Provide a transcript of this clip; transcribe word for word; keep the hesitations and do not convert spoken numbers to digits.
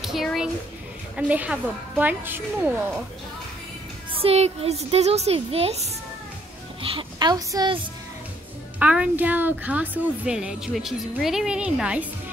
Keyring, and they have a bunch more. So there's also this Elsa's Arendelle Castle Village, which is really, really nice.